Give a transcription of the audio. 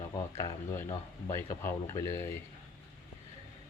เราก็ตามด้วยเนาะใบกะเพราลงไปเลย